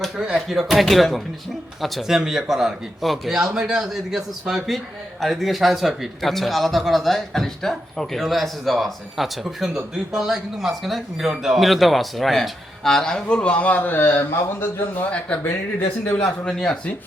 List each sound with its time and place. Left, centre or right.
0.3 s speech: centre; by 15.0 s left
16.0 s speech: centre